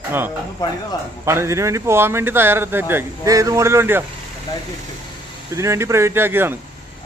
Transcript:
ഒന്ന് പണിതതാണ്. ഇതിനു വേണ്ടി പോകാൻ വേണ്ടി തയ്യാറെടുത്താക്കി. ഇത് ഏത് മോഡൽ വണ്ടിയാ? 2008. ഇതിനു വേണ്ടി പ്രൈവറ്റ് ആക്കിയതാണ്.